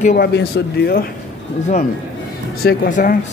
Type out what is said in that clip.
Ke w pa byen sot deyò, mezanmi. Se konsa.